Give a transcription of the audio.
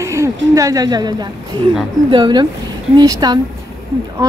Da. Dobro, ništa.